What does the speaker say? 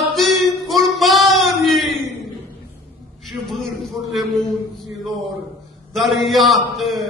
Adâncul mării și vârfurile munților. Dar iată,